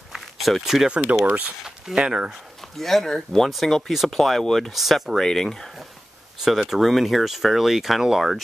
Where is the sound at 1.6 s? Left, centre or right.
Centre.